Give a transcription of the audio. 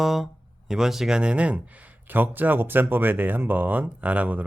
이번 시간에는 격자 곱셈법에 대해 한번 알아보도록.